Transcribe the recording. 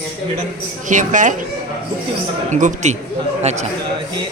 हे काय? गुप्ती. अच्छा. हे.